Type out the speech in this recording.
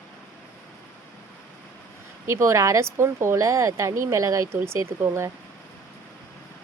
இப்போ ஒரு அரை ஸ்பூன் போல் தனி மிளகாய் தூள் சேர்த்துக்கோங்க.